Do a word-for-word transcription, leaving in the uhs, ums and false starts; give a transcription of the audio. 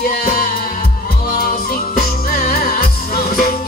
Ovozing tushmas.